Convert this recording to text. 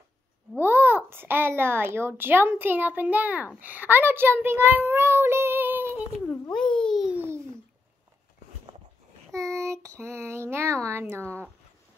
What, Ella? You're jumping up and down. I'm not jumping, I'm rolling. Whee! Okay, now I'm not.